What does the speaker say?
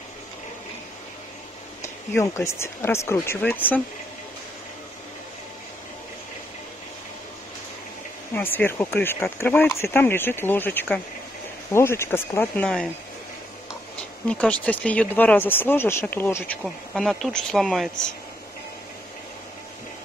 Емкость раскручивается. А сверху крышка открывается, и там лежит ложечка. Ложечка складная. Мне кажется, если ее два раза сложишь, эту ложечку, она тут же сломается.